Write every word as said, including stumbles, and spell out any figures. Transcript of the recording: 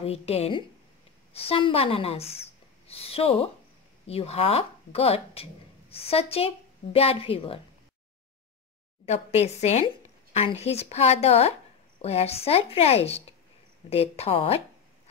Eaten some bananas, so you have got such a bad fever. The patient and his father were surprised. They thought